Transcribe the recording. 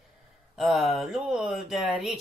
Ну, да, речь.